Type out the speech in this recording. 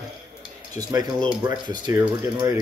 Just making a little breakfast here. We're getting ready to